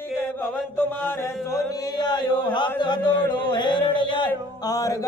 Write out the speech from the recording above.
के भवन तुम्हारे सोनी आयो हाथ हथौड़ो हेरण ल्यायो। आर.